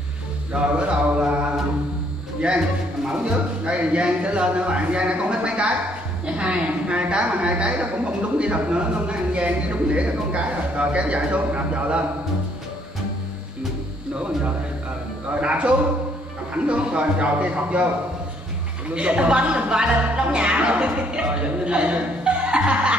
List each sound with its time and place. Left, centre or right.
0.5 s mantra: right
2.4 s a woman's voice: centre
15.4 s a man's voice: right
18.9 s a woman's voice: right